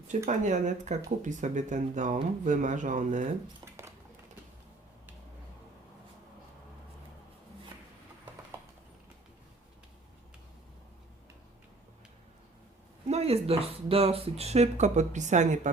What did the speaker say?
Czy pani Anetka kupi sobie ten dom wymarzony? No jest dosyć szybko, podpisanie